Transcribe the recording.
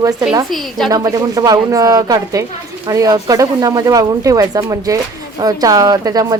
दिवस त्याला उन्हामध्ये म्हटलं वाळवून काढते आणि कडक उन्हामध्ये वाळवून ठेवायचा, म्हणजे त्याच्यामध्ये.